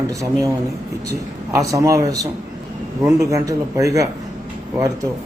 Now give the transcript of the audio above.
సమయం అని ఇచ్చి ఆ సమావేశం 2 గంటల పైగా వారితో.